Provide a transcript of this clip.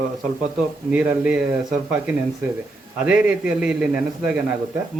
ಸ್ವಲ್ಪ ಹೊತ್ತು ನೀರಲ್ಲಿ ಸರ್ಫ್ ಹಾಕಿ ನೆನೆಸಿದೆ. ಅದೇ ರೀತಿಯಲ್ಲಿ ಇಲ್ಲಿ ನೆನೆಸಿದಾಗ ಏನಾಗುತ್ತೆ?